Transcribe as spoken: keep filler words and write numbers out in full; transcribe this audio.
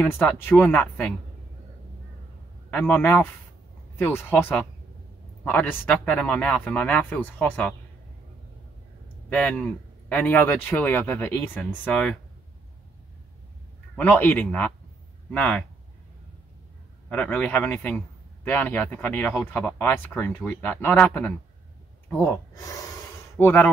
Even start chewing that thing. And my mouth feels hotter. I just stuck that in my mouth and my mouth feels hotter than any other chili I've ever eaten, so we're not eating that. No. I don't really have anything down here. I think I need a whole tub of ice cream to eat that. Not happening. Oh, oh, that